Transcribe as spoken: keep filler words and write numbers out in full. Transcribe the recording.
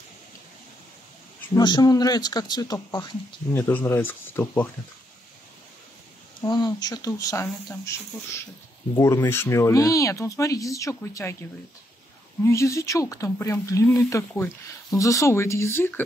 Шмели. Может, ему нравится, как цветок пахнет. Мне тоже нравится, как цветок пахнет. Вон он что-то усами там шебуршит. Горный шмели. Нет, он, смотри, язычок вытягивает. У него язычок там прям длинный такой. Он засовывает язык.